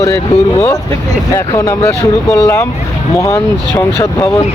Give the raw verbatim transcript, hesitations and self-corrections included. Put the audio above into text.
করে ঘুরবো। এখন আমরা শুরু করলাম মহান সংসদ ভবন।